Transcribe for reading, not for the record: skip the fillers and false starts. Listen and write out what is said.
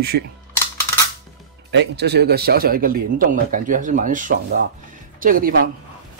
去，哎，这是有一个小小一个联动的感觉，还是蛮爽的啊。这个地方。